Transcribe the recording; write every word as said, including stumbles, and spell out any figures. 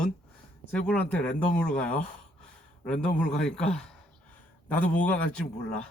세 분한테 랜덤으로 가요. 랜덤으로 가니까 나도 뭐가 갈지 몰라.